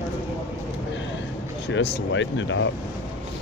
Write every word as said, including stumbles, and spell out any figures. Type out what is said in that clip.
Just lighting it up.